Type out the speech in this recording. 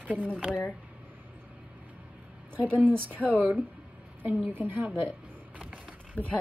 Getting the glare. Type in this code and you can have it.